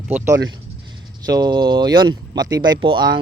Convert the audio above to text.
Putol. So, yun, matibay po ang